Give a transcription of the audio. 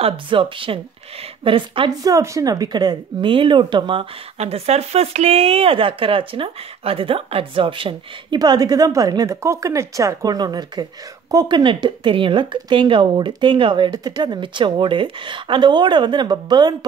Absorption. Whereas adsorption அப்படி கிடையாது, மேலோட்டமாக அந்த சர்ஃபஸ்லேயே அது அக்கறாச்சுன்னா அதுதான் அட்சார்ப்ஷன். இப்போ அதுக்கு தான் பாருங்களேன், இந்த கோகோனட் சார்கோல்னு ஒன்று இருக்குது. கோகோனட் தெரியும்ல, தேங்காய் ஓடு, தேங்காவை எடுத்துட்டு அந்த மிச்ச ஓடு, அந்த ஓடை வந்து நம்ம பேர்ன்.